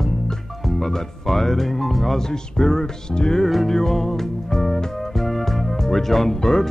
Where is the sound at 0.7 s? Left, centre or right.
Centre.